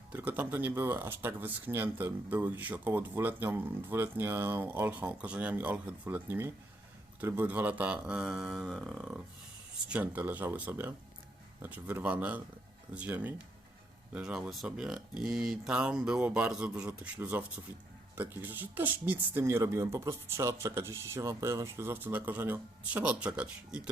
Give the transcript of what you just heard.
Tylko tamte nie były aż tak wyschnięte, były gdzieś około dwuletnią olchą, korzeniami olchy dwuletnimi, które były 2 lata ścięte, leżały sobie, znaczy wyrwane z ziemi, leżały sobie i tam było bardzo dużo tych śluzowców i takich rzeczy. Też nic z tym nie robiłem, po prostu trzeba odczekać. Jeśli się Wam pojawią śluzowce na korzeniu, trzeba odczekać i